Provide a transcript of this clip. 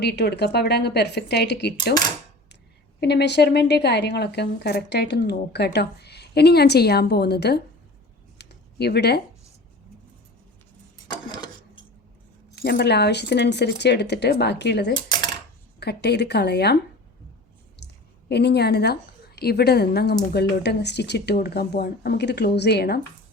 ഇട്ട് കൊടുക്കുക. അപ്പോൾ അവിടെ അങ്ങ് പെർഫെക്റ്റായിട്ട് കിട്ടും. പിന്നെ മെഷർമെൻറ്റ് കാര്യങ്ങളൊക്കെ അങ്ങ് കറക്റ്റായിട്ടൊന്ന് നോക്കുക കേട്ടോ. ഇനി ഞാൻ ചെയ്യാൻ പോകുന്നത്, ഇവിടെ ഞാൻ പറഞ്ഞ ആവശ്യത്തിനനുസരിച്ച് എടുത്തിട്ട് ബാക്കിയുള്ളത് കട്ട് ചെയ്ത് കളയാം. ഇനി ഞാനിതാ ഇവിടെ നിന്ന് അങ്ങ് മുകളിലോട്ട് അങ്ങ് സ്റ്റിച്ച് ഇട്ട് കൊടുക്കാൻ പോവാണ്. നമുക്കിത് ക്ലോസ് ചെയ്യണം.